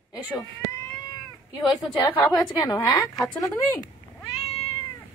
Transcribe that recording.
এসো। কি হয়েছে, চেহারা খারাপ হয়েছে কেন? হ্যাঁ, খাচ্ছ না তুমি?